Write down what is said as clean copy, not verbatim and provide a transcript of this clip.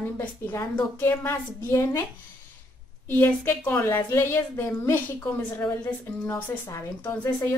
Investigando qué más viene. Y es que con las leyes de México, mis rebeldes, no se sabe. Entonces ellos